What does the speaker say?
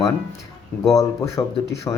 গল্প শব্দটি।